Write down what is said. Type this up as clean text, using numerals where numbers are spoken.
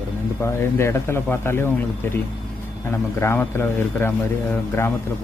இந்த இடத்துல பார்த்தாலே உங்களுக்கு தெரியும், நம்ம கிராமத்தில் இருக்கிற மாதிரி கிராமத்தில்.